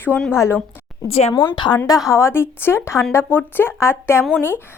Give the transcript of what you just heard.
ভীষণ ভালো। যেমন ঠান্ডা হাওয়া দিচ্ছে, ঠান্ডা পড়ছে, আর তেমনই।